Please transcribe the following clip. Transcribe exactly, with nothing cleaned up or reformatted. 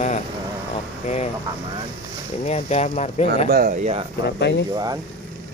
Oke. Stok aman. Ini ada marble, ya. Marble ya. Marble Berapa ini? Hijauan.